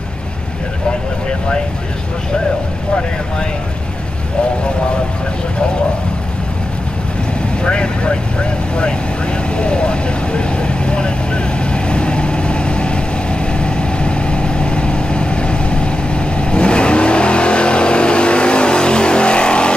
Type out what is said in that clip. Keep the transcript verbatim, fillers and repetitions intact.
In the car left-hand lane is for sale. Right-hand lane, all home out of Pensacola. Trans brake, trans brake, three and four, exclusive, one and two.